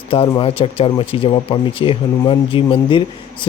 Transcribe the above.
વિસ્તારમાં ચકચાર મચી જવા પામી છે. હનુમાનજી મંદિર.